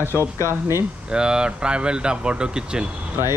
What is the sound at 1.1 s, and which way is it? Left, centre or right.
Speech, centre.